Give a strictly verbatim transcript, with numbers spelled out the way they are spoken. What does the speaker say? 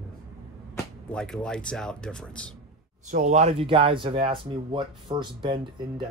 Like lights out difference. So a lot of you guys have asked me what first bend index